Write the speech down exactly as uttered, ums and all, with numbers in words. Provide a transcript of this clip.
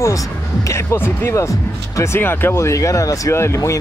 Qué positivas. Recién acabo de llegar a la ciudad de Limón.